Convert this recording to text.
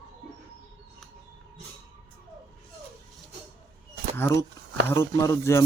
হারুত মারুত যে।